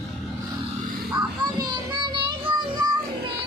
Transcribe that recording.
पापा, मेरे नहीं।